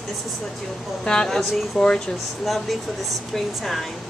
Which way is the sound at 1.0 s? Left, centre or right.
Centre.